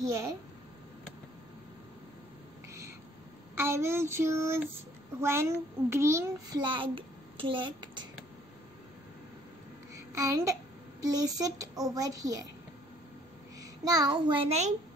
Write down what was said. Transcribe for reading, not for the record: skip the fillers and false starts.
Here I will choose when green flag clicked and place it over here. Now when I